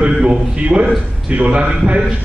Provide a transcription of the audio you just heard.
Put your keyword to your landing page.